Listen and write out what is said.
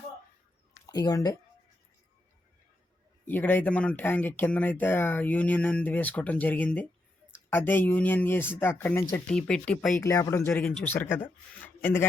ఇగోండి, ఇక్కడైతే మనం ట్యాంక్ కిందనైతే యూనియన్ అనేది వేసుకోవటం జరిగింది. అదే యూనియన్ చేసి అక్కడి నుంచి టీ పెట్టి పైకి లేపడం జరిగింది, చూసారు కదా. ఎందుకంటే.